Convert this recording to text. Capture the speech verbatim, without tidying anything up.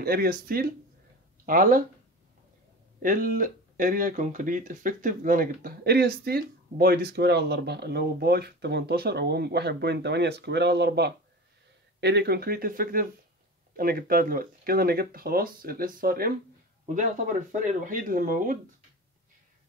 Area steel على ال area concrete effective اللي أنا جبتها. Area steel pi d square على الأربعة، اللي هو pi في تمنتاشر أو واحد point تمانية square على الأربعة. Area concrete effective أنا جبتها دلوقتي كده، أنا جبت خلاص ال S R M، وده يعتبر الفرق الوحيد اللي موجود.